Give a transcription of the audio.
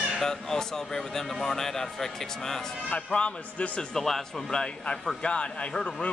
I'll celebrate with them tomorrow night after I kick some ass. I promise this is the last one, but I forgot. I heard a rumor.